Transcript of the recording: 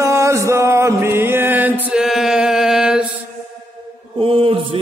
Dormientes, ut.